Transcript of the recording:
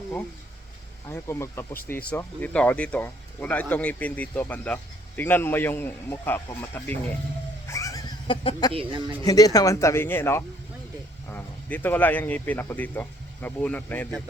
Oh, ayaw ko magpapustiso. Dito, oh, dito. Wala itong ngipin dito, banda. Tingnan mo yung mukha ko, matabingi. Hindi naman. Hindi naman tabingi, no? Hindi. Ah, dito wala yung ngipin ako dito. Nabunot na yun dito.